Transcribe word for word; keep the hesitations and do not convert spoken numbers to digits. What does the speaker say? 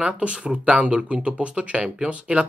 Sfruttando il quinto posto Champions e la